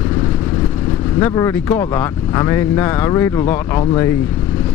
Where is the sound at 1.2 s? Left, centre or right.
Centre.